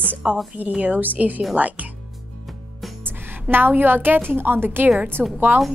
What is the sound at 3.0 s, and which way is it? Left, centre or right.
Music, right.